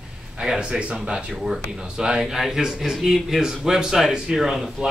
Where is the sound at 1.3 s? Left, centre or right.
Centre.